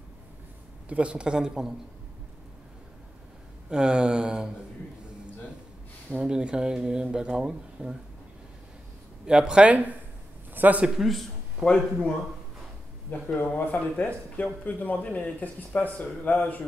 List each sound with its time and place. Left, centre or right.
0.8 s speech: centre
3.7 s speech: centre
6.0 s speech: centre
9.2 s speech: centre
10.5 s a man's voice: right
11.0 s a man's voice: centre
11.6 s a man's voice: centre
13.1 s speech: centre